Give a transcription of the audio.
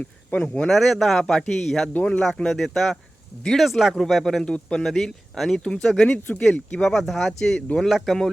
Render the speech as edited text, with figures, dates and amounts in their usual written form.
पण होणाऱ्या 10 पाठी ह्या 2 लाख न देता 1.5 लाख रुपयापर्यंत उत्पन्न देईल आणि तुमचं गणित चुकेल की बाबा 10चे 2 लाख कमवले.